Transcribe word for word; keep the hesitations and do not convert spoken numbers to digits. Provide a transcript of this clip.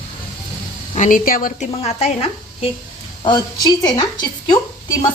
आणि त्यावरती मग आता आहे ना हे चीज आहे ना, चीज क्यूब, ती मस्त.